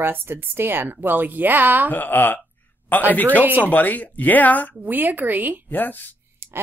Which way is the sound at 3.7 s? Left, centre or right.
Left.